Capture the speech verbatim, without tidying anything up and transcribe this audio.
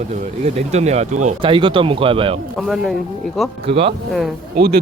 이거 냉점해가지고. 자, 이것도 한번 구해봐요. 그러면은 이거? 그거? 응. 오, 근데.